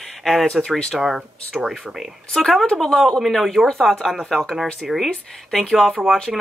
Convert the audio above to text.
And it's a 3-star story for me. So comment below, let me know your thoughts on the Falconar series. Thank you all for watching, and